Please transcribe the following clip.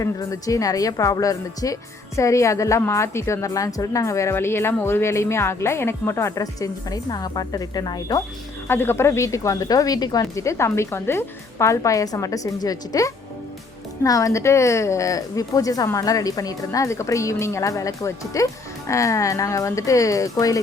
இருந்துச்சு, நிறைய ப்ராப்ளம் இருந்துச்சு. சரி அதெல்லாம் மாற்றிட்டு வந்துடலான்னு சொல்லிட்டு நாங்கள் வேறு வழியெல்லாம் ஒரு வேலையுமே ஆகலை. எனக்கு மட்டும் அட்ரஸ் சேஞ்ச் பண்ணிவிட்டு நாங்கள் பாட்டு ரிட்டன் ஆகிட்டோம். அதுக்கப்புறம் வீட்டுக்கு வந்துட்டோம். வீட்டுக்கு வந்துட்டு தம்பிக்கு வந்து பால் பாயாசம் மட்டும் செஞ்சு வச்சுட்டு நான் வந்துட்டு பூஜை சாமான்லாம் ரெடி பண்ணிகிட்டு இருந்தேன். அதுக்கப்புறம் ஈவினிங் எல்லாம் விளக்கு வச்சுட்டு நாங்கள் வந்துட்டு கோயிலுக்கு.